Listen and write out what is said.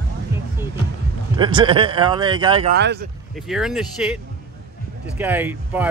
Oh, there you go, guys. If you're in the shit, just go buy.